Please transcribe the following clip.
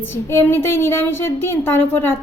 এমনিতেই নিরামিষের দিন, তার উপর।